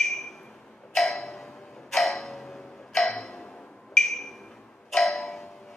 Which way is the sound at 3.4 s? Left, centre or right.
Centre.